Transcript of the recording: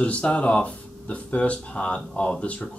So to start off, the first part of this